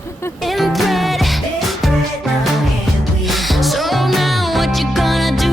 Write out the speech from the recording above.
So now what you gonna do?